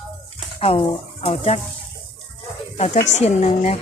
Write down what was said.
เอาจักชิ้นหนึ่งนะ